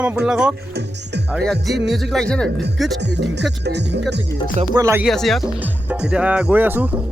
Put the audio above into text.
আপোনালোকক। আৰু ইয়াত যি মিউজিক লাগিছে ন, ঢিংকা চিকি, ঢিংকা চিকি, ঢিংকা চিকি, চব পূৰা লাগি আছে ইয়াত। এতিয়া গৈ আছোঁ।